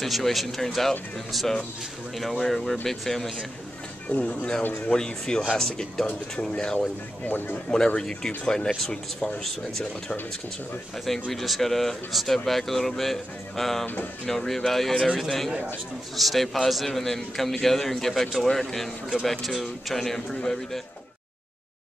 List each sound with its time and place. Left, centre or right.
0.0 s a man's voice: centre
4.1 s speech: left
7.2 s speech: left
7.7 s a man's voice: centre